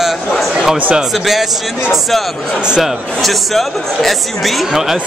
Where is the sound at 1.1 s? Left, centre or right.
Centre.